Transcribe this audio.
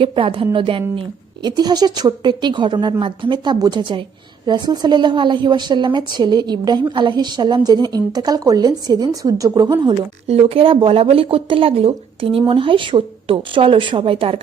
প্রাধান্য দেননি। ইতিহাসের ছোট্ট একটি ঘটনার মাধ্যমে তা বোঝা যায়। রাসূল সাল্লাল্লাহু আলাইহি ওয়াসাল্লামের ছেলে ইব্রাহিম আলাইহিস সালাম যেদিন ইন্তেকাল করলেন, সেদিন সূর্যগ্রহণ হলো। লোকেরা বলাবলি করতে লাগলো, তিনি মনে হয় সত্য, চলো সবাই তার